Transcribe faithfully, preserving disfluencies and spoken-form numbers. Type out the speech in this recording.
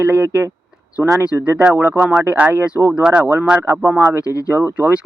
લઈએ કે સોનાની શુદ્ધતા ઓળખવા માટે આઈએસઓ દ્વારા હોલમાર્ક આપવામાં આવે છે, જે ચોવીસ.